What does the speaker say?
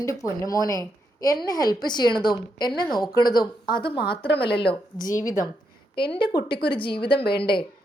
എന്റെ പൊന്നുമോനെ, എന്നെ ഹെൽപ്പ് ചെയ്യണതും എന്നെ നോക്കണതും അത് മാത്രമല്ലല്ലോ ജീവിതം. എന്റെ കുട്ടിക്കൊരു ജീവിതം വേണ്ടേ?